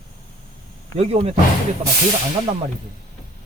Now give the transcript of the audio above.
여기 오면 다 바뀌겠다만 더 이상 안 간단 말이지.